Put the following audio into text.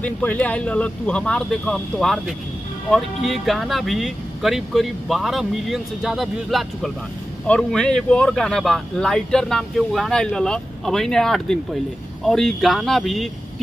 दिन पहले आयल रहल तू हमार देख हम तोहार देखी, और ये गाना भी करीब करीब 12 मिलियन से ज़्यादा व्यूज ला चुकल बा। और उहें एगो और गाना बा लाइटर नाम के, वो गाना आयल रहल अब 8 दिन पहले, और ये गाना भी।